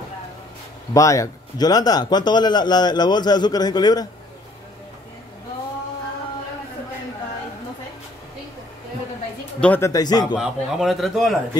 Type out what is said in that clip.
Vaya, Yolanda, ¿cuánto vale la bolsa de azúcar de 5 libras? 2.70, no sé. 2.75. Pongámosle $3.